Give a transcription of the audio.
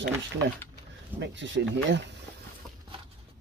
So I'm just going to mix this in here.